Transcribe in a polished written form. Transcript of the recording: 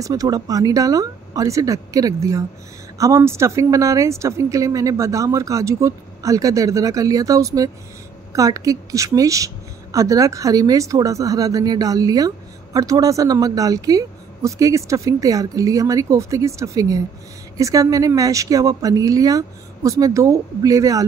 इसमें थोड़ा पानी डाला और इसे ढक के रख दिया। अब हम स्टफिंग बना रहे हैं। स्टफिंग के लिए मैंने बादाम और काजू को हल्का दरदरा कर लिया था। उसमें काट के किशमिश, अदरक, हरी मिर्च, थोड़ा सा हरा धनिया डाल लिया और थोड़ा सा नमक डाल के उसकी एक स्टफिंग तैयार कर ली। हमारी कोफ्ते की स्टफिंग है। इसके बाद मैंने मैश किया हुआ पनीर लिया, उसमें 2 उबले हुए आलू।